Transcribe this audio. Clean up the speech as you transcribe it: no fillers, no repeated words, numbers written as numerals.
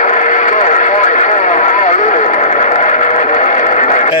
Go 44 Honolulu.